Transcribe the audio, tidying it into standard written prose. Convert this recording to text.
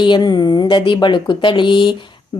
ಅಂದದಿ ಬಳುಕುತಳಿ.